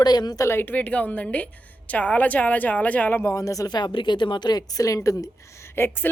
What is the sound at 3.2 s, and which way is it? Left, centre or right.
Speech, left.